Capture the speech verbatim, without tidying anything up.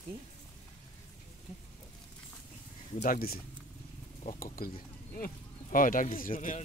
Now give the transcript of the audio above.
ডাক দিছি cock cock করে। হয় ডাক দিছি সত্যি।